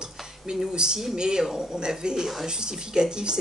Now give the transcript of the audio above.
Mais nous aussi, mais on avait un justificatif.